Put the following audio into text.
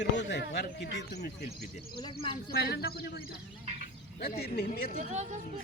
रोज आहे फार, किती तुम्ही सेल्फी द्या. पहिल्यांदा कोणी बघितलं? नाही, ते नेहमी येतं.